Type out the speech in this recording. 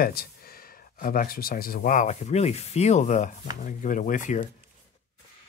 Of exercises. Wow, I could really feel the, I'm gonna give it a whiff here.